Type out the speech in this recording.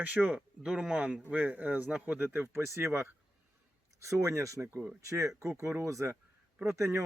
Якщо дурман ви знаходите в посівах соняшнику чи кукурузи, проти нього.